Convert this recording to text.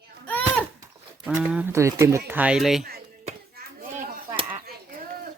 ป้า ตัวนี้เต็มรถไถเลย นี่ของป้า